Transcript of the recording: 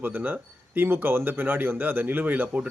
பார்த்தீங்கன்னா திமுக வந்த பின்னாடி வந்து அதை நிலுவையில் போட்டு.